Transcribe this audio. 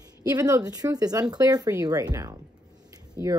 Even though the truth is unclear for you right now. You're